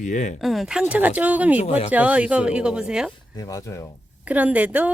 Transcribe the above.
응, 상처가 조금 입었죠. 상처가 약간씩 있어요. 이거 보세요. 네, 맞아요. 그런데도.